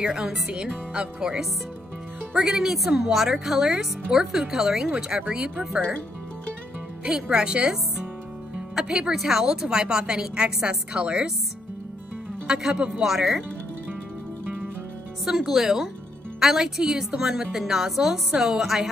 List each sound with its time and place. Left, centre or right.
0.0 s speech: centre
2.4 s a woman's voice: centre
4.8 s speech: right
7.1 s speech: right
9.1 s a woman's voice: centre
12.4 s speech: centre
13.0 s a woman's voice: centre
15.2 s a woman's voice: centre